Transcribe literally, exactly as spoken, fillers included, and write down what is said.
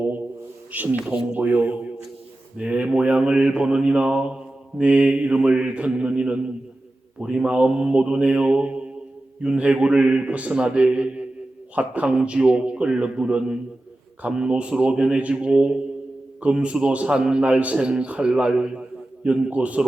신통보여 내 모양을 보는 이나 내 이름을 듣는 이는 보리마음 모두 내어 윤회구를 벗어나되 화탕지옥 끓는 물은 감로수로 변해지고 금수도산 날쌘 칼날 연꽃으로.